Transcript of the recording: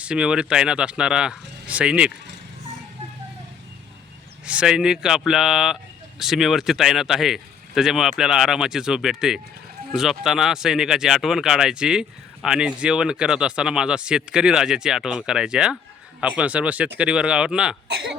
सीमेवर तैनात असणारा सैनिक सैनिक आपल्या सीमेवरती तैनात आहे, त्याच्यामुळे आपल्याला आरामाची झोप भेटते. झोपताना सैनिकाची आठवण काढायची आणि जेवण करत असताना माझा शेतकरी राजाची आठवण करायची. हा. आपण सर्व शेतकरी वर्ग आहोत ना?